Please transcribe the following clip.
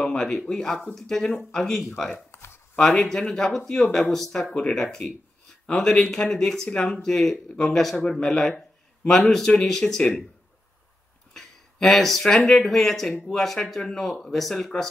আমারে, ওই আকুতিটা যেন আগেই হয়, পারের যেন যাবতীয় ব্যবস্থা করে রাখি। আমাদের এইখানে দেখছিলাম যে গঙ্গাসাগর মেলায় মানুষজন এসেছেন, হ্যাঁ, স্ট্র্যান্ডেড হয়ে আছেন কুয়াশার জন্য, ভেসেল ক্রস।